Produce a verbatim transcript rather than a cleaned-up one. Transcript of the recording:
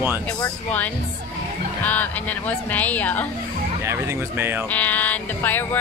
Once. It worked once, um, and then it was mayo. Yeah, everything was mayo. And the fireworks.